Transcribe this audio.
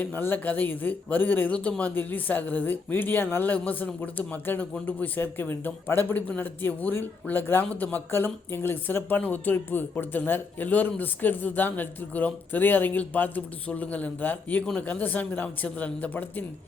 நல்ல கதை இது. வருகிற 29ஆம் தேதி ரிலீஸ் ஆகிறது. மீடியா நல்ல விமர்சனம் கொடுத்து மக்களிடம் கொண்டு போய் சேர்க்க வேண்டும். படப்பிடிப்பு நடத்திய ஊரில் உள்ள கிராமத்து மக்களும் எங்களுக்கு சிறப்பான ஒத்துழைப்பு கொடுத்தனர். எல்லோரும் ரிஸ்க் எடுத்து தான் நடித்திருக்கிறோம். திரையரங்கில் பார்த்துவிட்டு சொல்லுங்கள் என்றார் இயக்குனர் கந்தசாமி ராமச்சந்திரன். இந்த படத்தின்